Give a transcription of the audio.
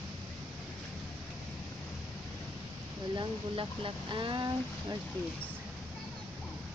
Walang bulaklak ang orchids.